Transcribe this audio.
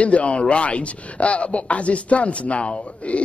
In their own right. But as it stands now,